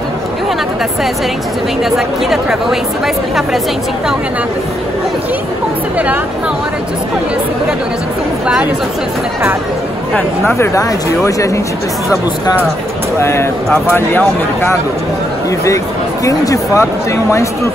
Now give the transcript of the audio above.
E o Renato Dassé, gerente de vendas aqui da Travel Ace, vai explicar pra gente, então, Renato, o que considerar na hora de escolher a seguradora, já que são várias opções no mercado. Na verdade, hoje a gente precisa buscar avaliar o mercado e ver quem de fato tem uma estrutura.